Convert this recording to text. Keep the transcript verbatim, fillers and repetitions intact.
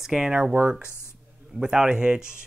Scanner works without a hitch.